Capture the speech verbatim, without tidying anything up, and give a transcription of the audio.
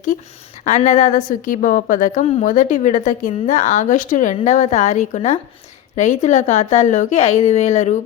అన్నదాత సుఖీభవ పథకం మొదటి విడత కింద ఆగస్టు రెండవ తారీఖున రైతుల ఖాతాల్లోకి ఐదు వేల రూపాయలు.